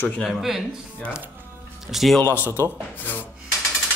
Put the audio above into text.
Shotje nemen. Punt. Ja. Dat is niet heel lastig, toch? Ja.